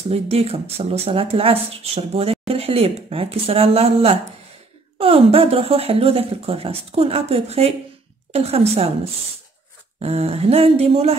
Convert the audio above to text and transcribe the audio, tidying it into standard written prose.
يديكم، صلوا صلاة العصر، شربوا ذاك الحليب مع كسرى الله الله، ومن بعد روحوا حلوا ذاك الكراس، تكون à peu près 5:30. هنا عندي ملاحظة.